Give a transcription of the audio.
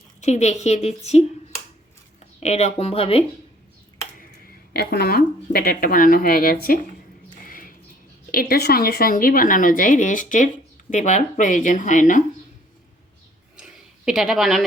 ঠিক দেখিয়ে দিচ্ছি এরকমভাবে। এখন আমার ব্যাটারটা বানানো হয়ে গেছে। এটা সঙ্গে সঙ্গেই বানানো যায়, রেস্টের দেবার প্রয়োজন হয় না। পিঠাটা বানানো।